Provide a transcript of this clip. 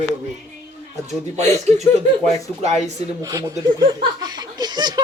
বেরোবে। আর যদি পারিস কিছুটা কয়েক টুকরো আইস এনে মুখের মধ্যে ঢুকিয়ে দে।